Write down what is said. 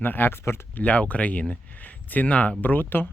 На експорт для України. Ціна бруто.